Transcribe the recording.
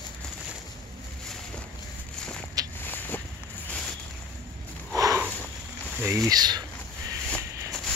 É isso.